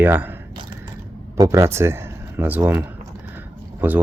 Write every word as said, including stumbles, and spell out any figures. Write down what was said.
Ja po pracy na złom, po złom.